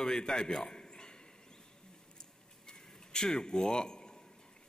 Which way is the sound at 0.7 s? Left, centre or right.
Left.